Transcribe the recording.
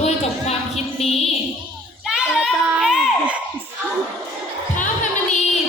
ด้วยกับความคิดนี้ พระอภัยมณี